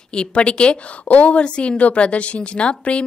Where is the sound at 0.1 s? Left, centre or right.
Left.